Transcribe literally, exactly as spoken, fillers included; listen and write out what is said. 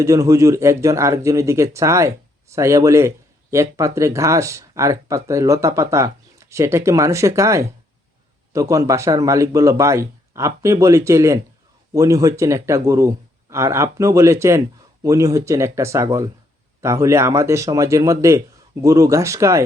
দুজন হুজুর একজন আরেকজনের দিকে চায়, চাইয়া বলে, এক পাত্রে ঘাস আর এক পাত্রে লতা পাতা, সেটাকে মানুষে খায়? তখন বাসার মালিক বলল, ভাই, আপনি বলেছিলেন উনি হচ্ছেন একটা গরু, আর আপনিও বলেছেন উনি হচ্ছেন একটা ছাগল। তাহলে আমাদের সমাজের মধ্যে গরু ঘাস খায়।